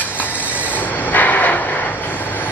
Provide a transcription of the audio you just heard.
(no speech)